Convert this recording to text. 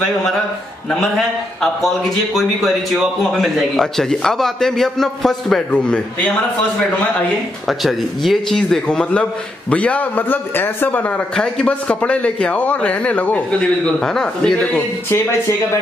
हमारा नंबर है, आप कॉल कीजिए, कोई भी क्वेरी चाहिए हो आपको वहाँ पे मिल जाएगी। अच्छा जी, अब आते हैं भैया अपना फर्स्ट बेडरूम में। तो ये हमारा फर्स्ट बेडरूम है, आइए। अच्छा जी, ये चीज देखो, मतलब भैया मतलब ऐसा बना रखा है कि बस कपड़े लेके आओ और रहने लगो। बिल्कुल बिल्कुल, है ना। तो ये देखो 6 बाई 6 का।